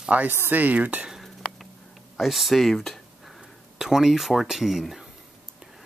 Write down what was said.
I saved 2014.